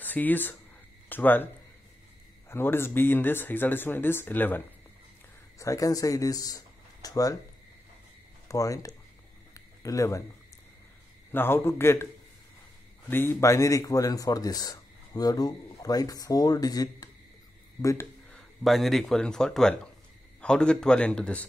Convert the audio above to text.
C is 12, and what is B in this hexadecimal? It is 11. So I can say it is 12.11. Now how to get the binary equivalent for this? We have to write 4-digit bit binary equivalent for 12. How to get 12 into this?